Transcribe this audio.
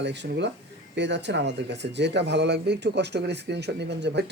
কালেকশনগুলো পেয়ে যাচ্ছেন আমাদের কাছে। যেটা ভালো লাগবে একটু কষ্ট করে স্ক্রিনশট নেবেন যে ভাই।